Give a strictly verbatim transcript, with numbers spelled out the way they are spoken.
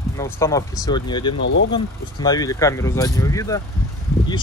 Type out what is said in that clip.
На установке сегодня Renault Logan. Установили камеру заднего вида и